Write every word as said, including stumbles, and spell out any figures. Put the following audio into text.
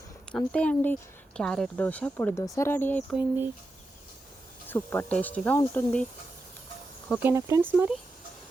అంతే అండి, క్యారెట్ దోశ పొడి దోశ రెడీ అయిపోయింది. సూపర్ టేస్టీగా ఉంటుంది. ఓకేనా ఫ్రెండ్స్ మరి.